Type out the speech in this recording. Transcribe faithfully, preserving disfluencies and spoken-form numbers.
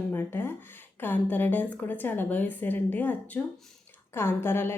అనమాట. కాంతారా డ్యాన్స్ కూడా చాలా బాగా వేసారండి. అచ్చు కాంతారాలో.